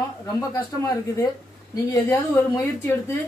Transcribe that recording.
ரொம்ப கஷ்டமாக இருக்குது. நீங்கள் எதையாவது ஒரு முயற்சி எடுத்து.